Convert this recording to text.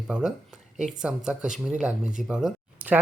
Powder, 1 चमचा काश्मीरी लाल मिरची पावडर, 4.